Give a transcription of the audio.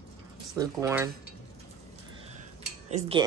It's lukewarm. It's getting